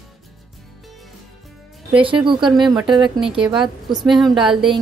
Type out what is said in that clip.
Pressure cooker में मटर रखने के बाद उसमें हम डाल देंगे।